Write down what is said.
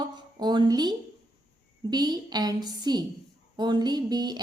Only B and C, only B.